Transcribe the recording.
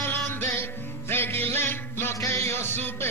De Guilén, lo que yo supe.